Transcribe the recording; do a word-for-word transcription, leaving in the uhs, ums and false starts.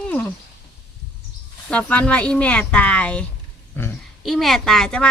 ม เราฝันว่าอีแม่ตาย อืม อีแม่ตายจะว่า